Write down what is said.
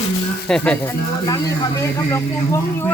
อันหลังนี้เขาไปกับหลวงปู่วงอยู่